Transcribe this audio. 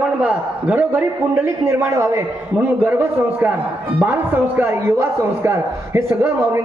बा घरोघरी पुंडलिक निर्माण व्हावे म्हणून गर्भसंस्कार, बालसंस्कार, युवा संस्कार हे सगळं माऊली.